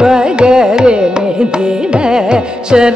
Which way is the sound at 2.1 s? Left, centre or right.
Right.